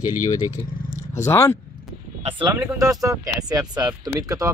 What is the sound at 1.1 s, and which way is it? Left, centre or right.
Speech, left.